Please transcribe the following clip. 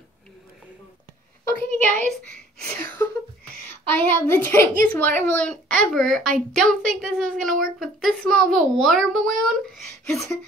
Okay, guys, so I have the tiniest water balloon ever. I don't think this is going to work with this small of a water balloon.